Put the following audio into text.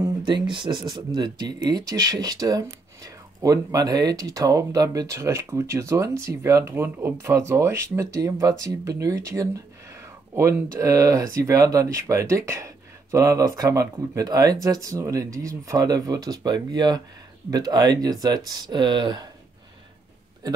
Dings, es ist eine Diätgeschichte und man hält die Tauben damit recht gut gesund. Sie werden rundum versorgt mit dem, was sie benötigen und sie werden dann nicht bei dick, sondern das kann man gut mit einsetzen und in diesem Falle wird es bei mir mit eingesetzt in